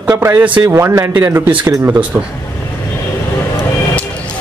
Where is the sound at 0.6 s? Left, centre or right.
Right.